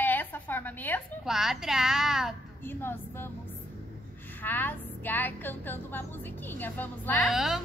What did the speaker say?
É essa forma mesmo? Quadrado. E nós vamos rasgar cantando uma musiquinha. Vamos lá?